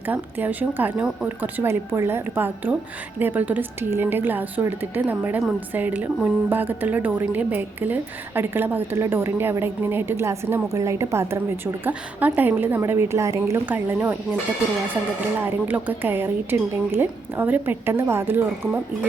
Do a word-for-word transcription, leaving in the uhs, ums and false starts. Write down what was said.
അത്യാവശ്യം കനവും ഒരു കുറച്ച് വലിപ്പമുള്ള ഒരു പാത്രവും ഇതേപോലത്തെ ഒരു സ്റ്റീലിന്റെ ഗ്ലാസ്സും എടുത്തിട്ട് നമ്മുടെ മുൻ സൈഡിൽ മുൻഭാഗത്തുള്ള ഡോറിന്റെ ബാക്കിൽ അടുക്കള ഭാഗത്തുള്ള ഡോറിന്റെ അവിടെ ഇങ്ങനെയായിട്ട് ഗ്ലാസിന്റെ മുകളിലായിട്ട് പാത്രം വെച്ച് കൊടുക്കുക. ആ ടൈമിൽ നമ്മുടെ വീട്ടിൽ ആരെങ്കിലും കള്ളനോ ഇങ്ങനത്തെ കുറുവാ സംഘത്തിലുള്ള ആരെങ്കിലുമൊക്കെ കയറിയിട്ടുണ്ടെങ്കിൽ അവർ പെട്ടെന്ന് വാതിൽ തുറക്കുമ്പം ഈ